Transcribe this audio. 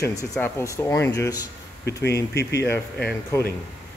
It's apples to oranges between PPF and coating.